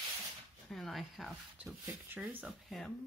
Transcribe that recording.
And I have two pictures of him.